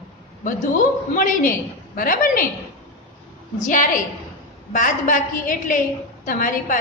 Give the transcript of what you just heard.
બધું મળીને, બરાબર ને? જ્યારે બાદબાકી એટલે તમારી પાસે.